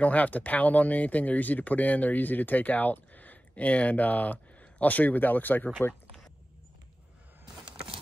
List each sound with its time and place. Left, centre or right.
0.0 s speech: left